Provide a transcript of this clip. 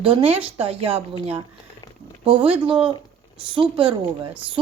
Донешта яблуня повидло суперове.